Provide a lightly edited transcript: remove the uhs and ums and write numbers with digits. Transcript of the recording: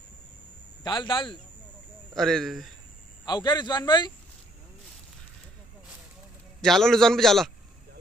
डाल डाल। अरे अरे। आओ क्या रिजवान भाई? जाला रिजवान पे जाला।